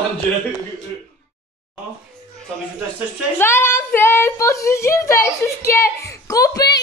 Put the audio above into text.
Co, Misiu, też chcesz przejść? Zaraz podrzucimy tutaj wszystkie kupy.